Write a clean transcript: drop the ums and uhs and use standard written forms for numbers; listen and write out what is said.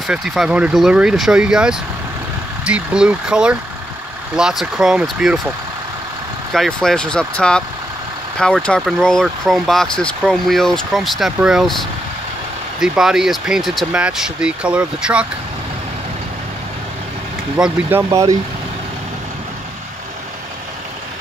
5500 delivery to show you guys. Deep blue color, lots of chrome, it's beautiful. Got your flashers up top, power tarp and roller, chrome boxes, chrome wheels, chrome step rails. The body is painted to match the color of the truck. Rugby dump body.